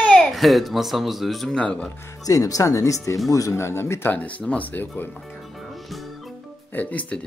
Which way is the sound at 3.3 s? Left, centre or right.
Left.